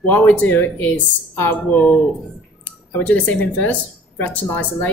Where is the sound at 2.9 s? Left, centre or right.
Left.